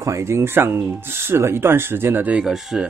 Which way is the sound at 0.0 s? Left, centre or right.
Right.